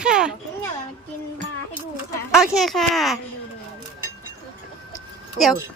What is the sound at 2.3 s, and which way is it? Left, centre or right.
Speech, centre.